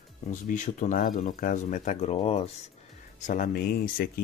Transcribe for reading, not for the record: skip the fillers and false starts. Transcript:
Uns bichos tunados, no caso Metagross, Salamence aqui